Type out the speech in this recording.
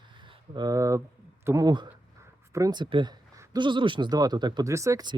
Тому, в принципі, дуже зручно здавати отак по дві секції.